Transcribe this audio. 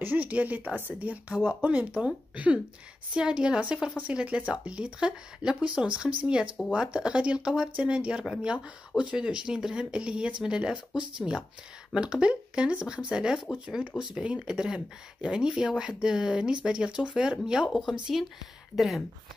جوج ديال les tasses ديال القهوة au même temps. السعة ديالها 0.3 لتر، la puissance 500 واط. غادي نلقاوها بالثمن ديال 429 درهم اللي هي 8600. من قبل كانت ب 5079 درهم، يعني فيها واحد نسبه ديال توفير 150 درهم.